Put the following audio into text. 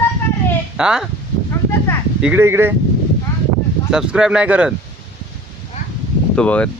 हा, इकडे इकडे. सबस्क्राईब नाही करत तो बघत.